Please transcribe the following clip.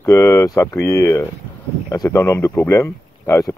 Que ça crée un certain nombre de problèmes. C'est